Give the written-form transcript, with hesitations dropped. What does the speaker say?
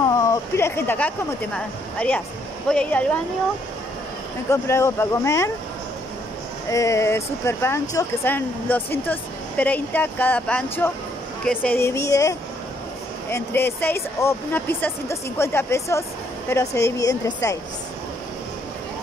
Pila de gente acá, ¿cómo te mareás? Voy a ir al baño, me compro algo para comer. Super panchos que salen 230 cada pancho, que se divide entre 6 o una pizza 150 pesos, pero se divide entre 6.